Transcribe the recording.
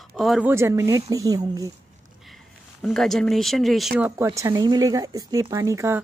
और वो जर्मिनेट नहीं होंगे, उनका जर्मिनेशन रेशियो आपको अच्छा नहीं मिलेगा। इसलिए पानी का।